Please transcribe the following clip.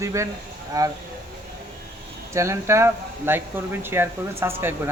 দিবেন আর চ্যানেলটা লাইক করবেন, শেয়ার করবেন, সাবস্ক্রাইব করবেন।